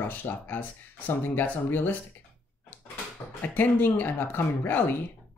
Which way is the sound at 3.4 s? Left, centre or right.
Left.